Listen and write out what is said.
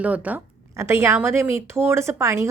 होतं. आता यामध्ये मी थोडंसं पाणी.